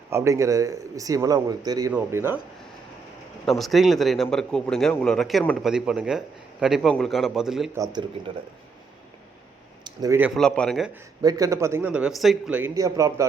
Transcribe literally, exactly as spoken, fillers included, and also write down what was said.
அப்படிங்கிற விஷயமெல்லாம் உங்களுக்கு தெரியணும் அப்படின்னா நம்ம ஸ்க்ரீனில் தெரிய நம்பருக்கு கூப்பிடுங்க. உங்களோட ரெக்யர்மெண்ட் பதிவு பண்ணுங்கள். கண்டிப்பாக உங்களுக்கான பதில்கள் காத்திருக்கின்றன. இந்த வீடியோ ஃபுல்லாக பாருங்கள். மேற்கொண்டு பார்த்தீங்கன்னா அந்த வெப்சைட்குள்ளே India prop dot.